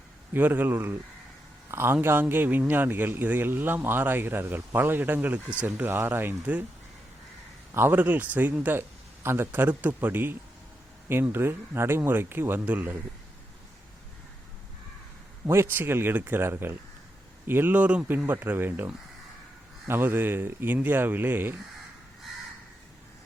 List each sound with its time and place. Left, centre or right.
0.3 s speech: right
7.7 s speech: right
15.4 s speech: right